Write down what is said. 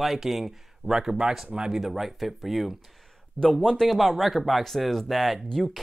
Liking, Rekordbox might be the right fit for you. The one thing about Rekordbox is that you